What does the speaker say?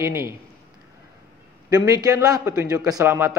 Ini. Demikianlah petunjuk keselamatan.